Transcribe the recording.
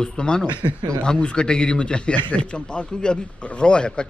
तो मानो तो हम उस कैटेगरी में चले जाते हैं। चंपावत क्योंकि अभी रॉ है।